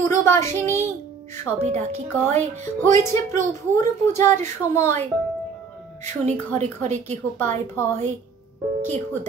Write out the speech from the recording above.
পুরবাসিনী সবে ডাকি কয়, হয়েছে প্রভুর পূজার সময়। শুনি ঘরে ঘরে কেহ পায় ভয়, কেহ।